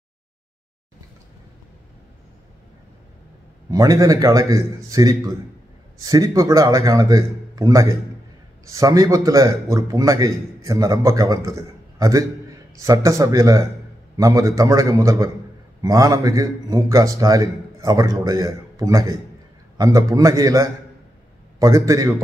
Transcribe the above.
மனிதனுக்கு அழகு சிரிப்பு, சிரிப்பை விட அழகானது புன்னகை. சமீபத்தில் ஒரு புன்னகை என்னை ரொம்ப கவர்ந்தது. அது சட்டசபையில் நமது தமிழக முதல்வர் மானமிகு மு.க. ஸ்டாலின் அவர்களுடைய புன்னகை. அந்த புன்னகையில் பகுத்தறிவு.